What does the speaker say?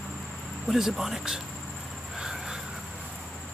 What is it, Bonix?